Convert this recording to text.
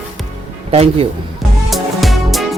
Thank you.